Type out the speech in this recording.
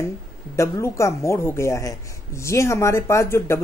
W का mode हो गया है। ये हमारे पास जो